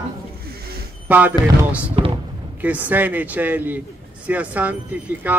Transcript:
Padre nostro, che sei nei cieli, sia santificato.